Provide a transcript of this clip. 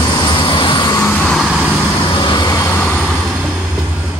(no speech)